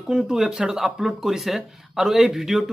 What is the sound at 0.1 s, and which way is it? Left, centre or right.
Speech, centre.